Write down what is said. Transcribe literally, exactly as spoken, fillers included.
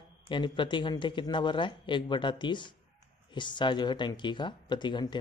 यानी प्रति घंटे कितना भर रहा है, एक बटा तीस हिस्सा जो है टंकी का प्रति घंटे।